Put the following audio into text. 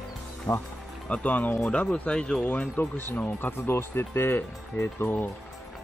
あとラブ西条応援特使の活動してて、